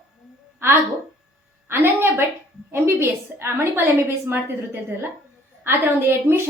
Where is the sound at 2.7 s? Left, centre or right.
Right.